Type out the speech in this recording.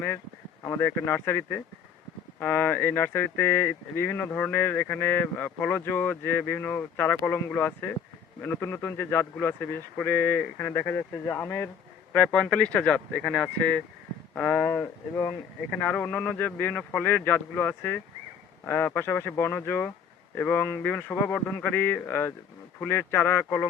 আমাদের একটা নার্সারিতে। এই নার্সারিতে বিভিন্ন ধরনের এখানে ফলজ যে বিভিন্ন চারা কলমগুলো আছে, নতুন নতুন যে জাতগুলো আছে, বিশেষ করে এখানে দেখা যাচ্ছে যে আমের প্রায় 45টা জাত এখানে আছে, এবং এখানে আরও অন্যান্য যে বিভিন্ন ফলের জাতগুলো আছে, পাশাপাশি বনজ এবং বিভিন্ন শোভাবর্ধনকারী ফুলের চারা কলম।